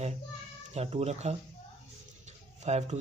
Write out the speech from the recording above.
है, यहाँ 2 रखा, 5 2।